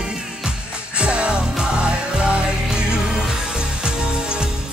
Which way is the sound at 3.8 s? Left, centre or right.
Right.